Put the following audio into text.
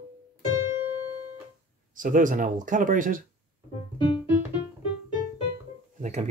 So those are now all calibrated, and they can be